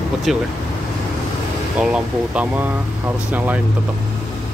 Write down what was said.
Kecil ya. Kalau lampu utama harus nyalain tetap.